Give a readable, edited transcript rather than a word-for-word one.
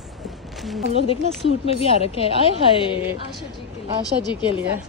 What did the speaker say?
हम लोग देखना सूट में भी आ रखे हैं। आए हाय आशा जी के लिए।